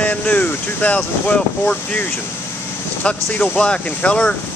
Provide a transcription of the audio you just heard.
Brand new 2012 Ford Fusion. It's tuxedo black in color.